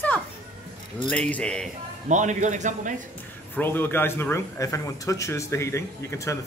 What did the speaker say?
Off. Lazy. Martin, have you got an example, mate? For all the old guys in the room, if anyone touches the heating, you can turn the